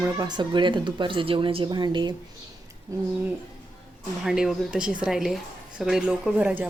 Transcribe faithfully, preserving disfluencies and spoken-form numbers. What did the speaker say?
पहा सगळे आता दुपारचे जेवणाचे भांडे भांडे वगैरे तसेच राहिले. सगळे लोक घराच्या.